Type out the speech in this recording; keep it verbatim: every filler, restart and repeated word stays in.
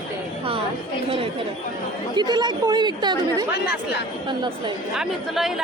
हां, खरं खरं. कितीला एक पोळी विकताय तुम्ही ते? पन्नासला. पन्नासला एक. आम्ही तुला.